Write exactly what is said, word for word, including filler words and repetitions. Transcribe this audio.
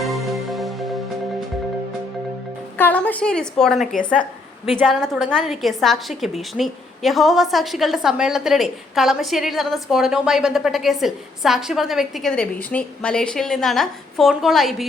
കളമശ്ശേരി സ്ഫോടന കേസ് വിചാരണ തുടങ്ങാനിരിക്കെ സാക്ഷിക്ക് ഭീഷണി. യഹോവ സാക്ഷികളുടെ സമ്മേളനത്തിനിടെ കളമശ്ശേരിയിൽ നടന്ന സ്ഫോടനവുമായി ബന്ധപ്പെട്ട കേസിൽ സാക്ഷി പറഞ്ഞ വ്യക്തിക്കെതിരെ ഭീഷണി. മലേഷ്യയിൽ നിന്നാണ് ഫോൺ കോളായി.